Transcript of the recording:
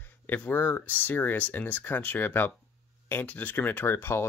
If we're serious in this country about anti-discriminatory policy,